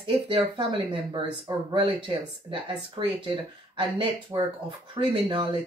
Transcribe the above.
If their family members or relatives that has created a network of criminality.